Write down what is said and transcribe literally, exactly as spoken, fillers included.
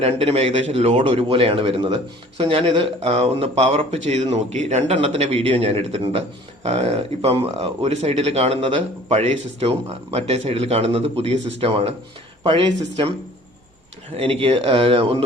രണ്ടിനും ഏകദേശം ലോഡ് ഒരുപോലെയാണ് വരുന്നത്. സോ ഞാനിത് ആ, ഒന്ന് പവറപ്പ് ചെയ്ത് നോക്കി. രണ്ടെണ്ണത്തിന്റെ വീഡിയോ ഞാൻ എടുത്തിട്ടുണ്ട്. ആ, ഇപ്പം ആ, ഒരു സൈഡിൽ കാണുന്നത് പഴയ സിസ്റ്റവും മറ്റേ സൈഡിൽ കാണുന്നത് പുതിയ സിസ്റ്റമാണ്. പഴയ സിസ്റ്റം എനിക്ക് ആ, ഒന്ന്.